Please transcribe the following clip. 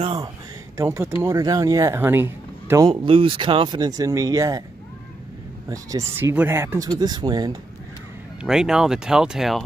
No, don't put the motor down yet, honey. Don't lose confidence in me yet. Let's just see what happens with this wind. Right now, the telltale